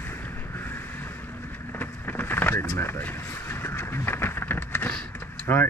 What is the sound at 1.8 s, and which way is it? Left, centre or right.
Vehicle, left.